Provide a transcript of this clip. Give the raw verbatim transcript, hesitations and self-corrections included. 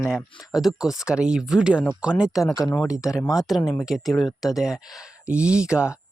ಅದಕ್ಕೋಸ್ಕರ ಈ ವಿಡಿಯೋನ ಕೊನೆ ತನಕ ನೋಡಿದರೆ ಮಾತ್ರ ನಿಮಗೆ ತಿಳಿಯುತ್ತದೆ. ಈಗ.